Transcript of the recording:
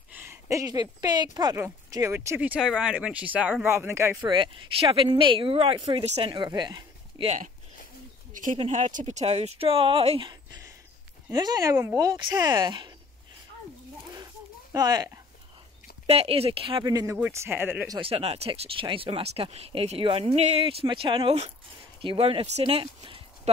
There used to be a big puddle. Gia would tippy-toe round it when she Sarah, rather than go through it, shoving me right through the centre of it. Yeah. Keeping her tippy toes dry. It looks like no one walks here. Like, there is a cabin in the woods here that looks like something out of Texas Chainsaw Massacre. If you are new to my channel, you won't have seen it.